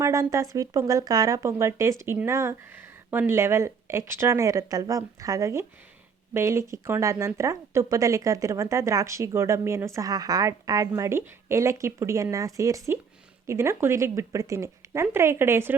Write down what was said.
ಮಾಡೋಂಥ ಸ್ವೀಟ್ ಪೊಂಗಲ್, ಖಾರ ಪೊಂಗಲ್ ಟೇಸ್ಟ್ ಇನ್ನೂ ಒಂದು ಲೆವೆಲ್ ಎಕ್ಸ್ಟ್ರಾನೇ ಇರುತ್ತಲ್ವ. ಹಾಗಾಗಿ ಬೇಯಲಿಕ್ಕೆ ಇಕ್ಕೊಂಡಾದ ನಂತರ ತುಪ್ಪದಲ್ಲಿ ಕರೆದಿರುವಂಥ ದ್ರಾಕ್ಷಿ ಗೋಡಂಬಿಯನ್ನು ಸಹ ಆ್ಯಡ್ ಮಾಡಿ ಏಲಕ್ಕಿ ಪುಡಿಯನ್ನು ಸೇರಿಸಿ ಇದನ್ನು ಕುದಿಲಿಕ್ಕೆ ಬಿಟ್ಬಿಡ್ತೀನಿ. ನಂತರ ಈ ಕಡೆ ಹೆಸರು.